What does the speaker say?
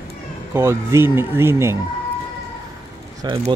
Called Li Ning. So I bought